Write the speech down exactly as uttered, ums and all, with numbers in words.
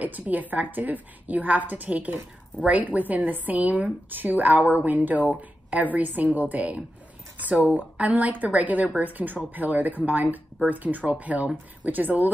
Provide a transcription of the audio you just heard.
It to be effective, you have to take it right within the same two hour window every single day. So unlike the regular birth control pill or the combined birth control pill, which is a little